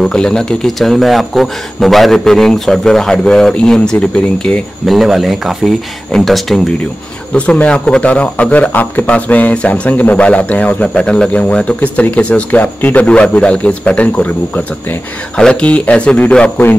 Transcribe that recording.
कर लेना, क्योंकि इस चैनल में आपको mobile repairing, software, hardware और EMC repairing के मिलने वाले हैं काफ़ी इंटरेस्टिंग वीडियो। दोस्तों मैं आपको बता रहा हूँ, अगर आपके पास में सैमसंग के मोबाइल आते हैं उसमें पैटर्न लगे हुए हैं तो किस तरीके से उसके आप TWRP डाल के इस पैटर्न को रिमूव कर सकते हैं। हालांकि ऐसे वीडियो आपको।